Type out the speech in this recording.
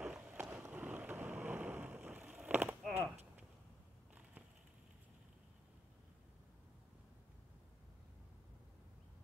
Ah.